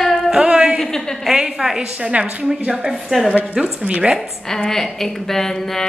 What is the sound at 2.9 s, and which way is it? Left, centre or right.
Speech, centre.